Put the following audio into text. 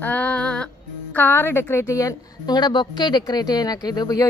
Car decorate ചെയ്യാൻ, നിങ്ങളുടെ bouquet decorate ചെയ്യാനൊക്കെ ഇത്.